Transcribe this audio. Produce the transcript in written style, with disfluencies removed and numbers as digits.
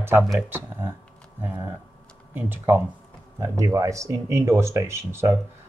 Tablet intercom device in indoor station. So